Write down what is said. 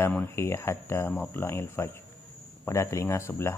Hiya hatta matla'il fajr. Pada telinga sebelah.